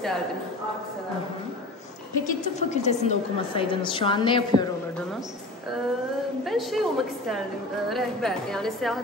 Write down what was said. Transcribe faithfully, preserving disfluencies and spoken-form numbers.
İsterdim. Çok severdim. Peki tıp fakültesinde okumasaydınız şu an ne yapıyor olurdunuz? Ee, Ben şey olmak isterdim, e, rehber, yani seyahat.